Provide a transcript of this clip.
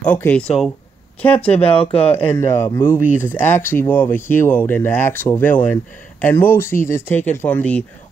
Okay, so Captain America in the movies is actually more of a hero than the actual villain, and most of these is taken from the